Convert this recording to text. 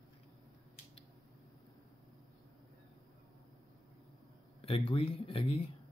Egui?